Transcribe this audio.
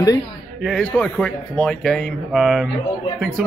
Yeah, it's quite a quick, light game. I think some